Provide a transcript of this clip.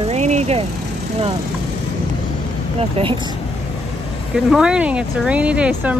Rainy day. No. No thanks. Good morning. It's a rainy day, so I'm